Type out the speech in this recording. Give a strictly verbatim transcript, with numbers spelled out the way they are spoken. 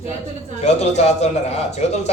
చేతులు చాచండి రా, చేతులు.